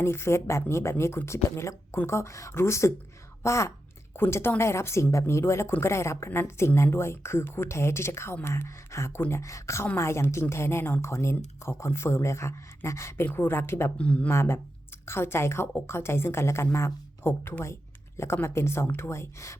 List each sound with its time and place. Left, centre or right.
0.0 s a woman's voice: left
14.0 s speech: centre
14.3 s a woman's voice: left